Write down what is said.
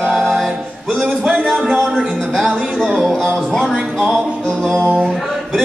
Well, it was way down yonder in the valley low, I was wandering all alone. But